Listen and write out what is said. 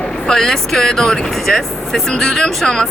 Polonezköy'e doğru gideceğiz. Sesim duyuluyor mu şu an?